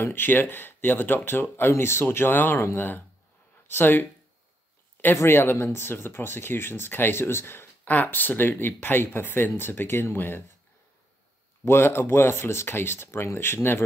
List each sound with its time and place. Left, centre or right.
0.0 s speech: left
5.1 s speech: left
11.6 s speech: left